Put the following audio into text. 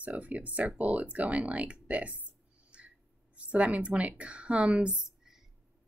So if you have a circle, it's going like this. So that means when it comes